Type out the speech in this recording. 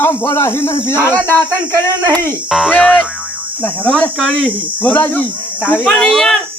આમ ભોળા હી નહીં. તારા દાંતન કર્યો નહીં. એ વાત કરી. ગોબરાજી. ઉપર નહીં યાર.